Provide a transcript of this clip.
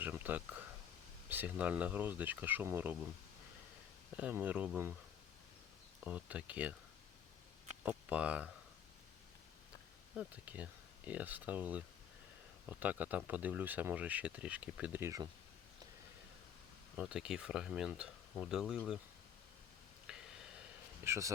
Скажімо так, сигнальна гроздочка. Що ми робимо? А ми робимо отаке. Опа. Отаке. І оставили отак, а там подивлюся, може, ще трішки підріжу. Отакий фрагмент удалили. І що